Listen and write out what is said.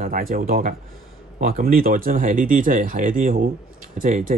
大隻好多㗎。哇！咁呢度真係呢啲真係一啲好即係。